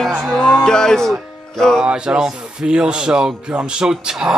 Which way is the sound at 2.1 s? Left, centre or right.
Centre.